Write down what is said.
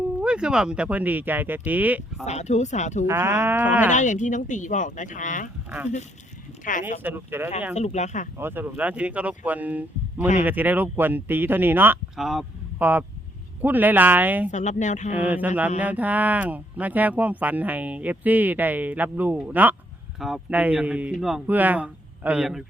ยคือว่ามันแต่เพิ่นดีใจแต่ติ ครับ สาธุสาธุค่ะ ค่ะ ขอให้ได้อย่างที่น้องตีบอกนะคะ อ่ะ ค่ะ อันนี้สรุปเสร็จแล้วยัง สรุปแล้วค่ะ โอ้สรุปแล้วทีนี้ก็รบกวนมื้อนี้ก็สิได้รบกวนตีเท่านี้เนาะ ครับ ขอบคุณหลาย สำหรับแนวทาง ๆเออสำหรับแนวทาง มาแชร์ความฝันให้ FC ได้รับรู้เนาะ ครับ ได้ อยากให้พี่น้อง เพื่อ พี่น้อง เออ อยากให้